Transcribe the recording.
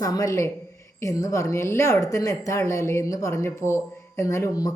സമല്ലേ എന്ന് പറഞ്ഞ്, എല്ലാം അവിടെ തന്നെ എത്താനുള്ളതല്ലേ എന്ന് പറഞ്ഞപ്പോൾ, എന്നാലും ഉമ്മ.